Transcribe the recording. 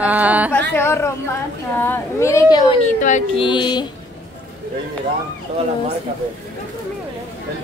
Un paseo romántico. Ah, mire qué bonito aquí. Mira, todas las marcas.